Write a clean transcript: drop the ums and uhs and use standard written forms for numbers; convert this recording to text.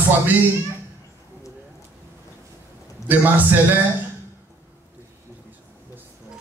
Famille de Marcelin.